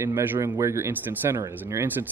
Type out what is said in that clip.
In measuring where your instant center is. And your instant